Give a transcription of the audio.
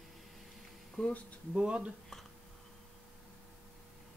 Coast, board.